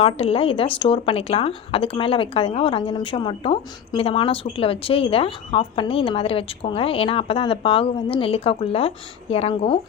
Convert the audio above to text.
பாட்டிலில் இதை ஸ்டோர் பண்ணிக்கலாம். அதுக்கு மேலே வைக்காதுங்க. ஒரு 5 நிமிஷம் மட்டும் மிதமான சூட்டில் வச்சு இதை ஆஃப் பண்ணி இந்த மாதிரி வச்சுக்கோங்க. ஏன்னா அப்போ தான் அந்த பாகு வந்து நெல்லிக்காய்க்குள்ளே இறங்கும்.